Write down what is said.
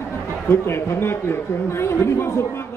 คนแก่ทำหน้าเกลียดใช่ไหม ไม่ ผมมีความสุขมาก